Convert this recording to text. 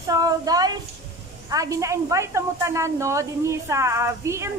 So guys, gina-invite mo tanan no dinhi sa VM.